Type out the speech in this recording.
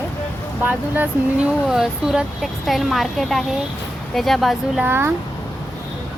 बाजूलाच new Surat textile market आहे, त्याच्या बाजूला.